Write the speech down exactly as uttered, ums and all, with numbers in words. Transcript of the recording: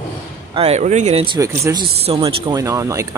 All right, we're gonna get into it because there's just so much going on. Like,